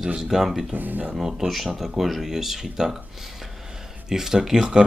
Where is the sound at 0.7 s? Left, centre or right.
Right.